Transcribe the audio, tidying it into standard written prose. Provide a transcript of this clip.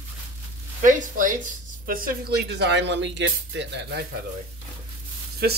Base plates, specifically designed, let me get that knife out of the way.